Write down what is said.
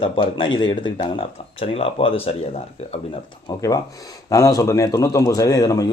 தப்பாக இருக்குன்னா இதை எடுத்துக்கிட்டாங்கன்னு அர்த்தம். சரிங்களா? அப்போ அது சரியாக தான் இருக்குது அப்படின்னு அர்த்தம். ஓகேவா? நான் தான் சொல்கிறேனே, 99% இதை நம்ம.